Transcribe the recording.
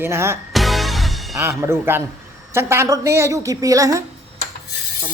นะฮะ มาดูกัน ช่างตาลรถนี้อายุกี่ปีแล้วฮะ?